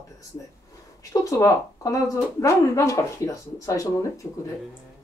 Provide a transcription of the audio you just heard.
ってですね、一つは必ずランランから弾き出す、最初のね曲で。